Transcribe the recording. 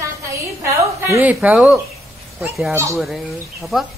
Ih, bau, Kak. Ih, bau. Kok diambu rek. Apa?